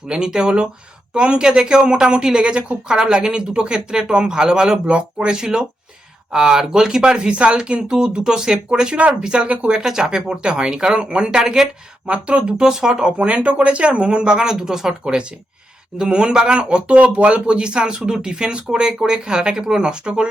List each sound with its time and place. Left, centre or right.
0.1 s speech: centre
9.5 s speech: right
9.7 s speech: centre
12.0 s speech: right
12.5 s speech: centre
13.1 s speech: right
14.5 s speech: centre